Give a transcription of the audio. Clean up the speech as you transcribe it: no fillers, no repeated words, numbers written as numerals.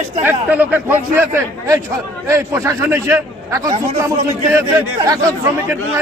একটা লোকের খোঁজ নিয়েছে এই প্রশাসন এসে এখন শুকনা মুচুক দিয়েছে, এখন শ্রমিকের।